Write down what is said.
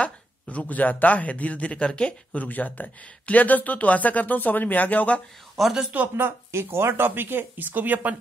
रुक जाता है, धीरे धीरे करके रुक जाता है। क्लियर दोस्तों? तो आशा करता हूं समझ में आ गया होगा। और दोस्तों अपना एक और टॉपिक है, इसको भी अपन